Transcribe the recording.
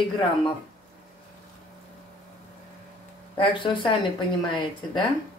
Граммов. Так что сами понимаете, да?